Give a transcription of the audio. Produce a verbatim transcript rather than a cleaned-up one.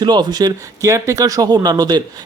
অফিসের কেয়ারটেকার সহ অন্যান্যদের।